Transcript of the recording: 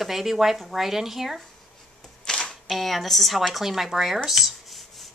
A baby wipe right in here. And this is how I clean my brayers.